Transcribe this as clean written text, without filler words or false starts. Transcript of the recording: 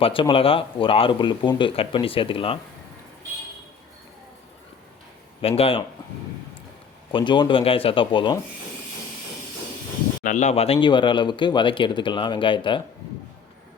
பச்சை மிளகா ஒரு 6 புல்லு பூண்டு கட் பண்ணி சேர்த்துக்கலாம். வெங்காயம் கொஞ்சோண்டு வெங்காயம் சேர்த்தா போதும். நல்லா வதங்கி வர்ற அளவுக்கு வதக்கி எடுத்துக்கலாம் வெங்காயத்தை.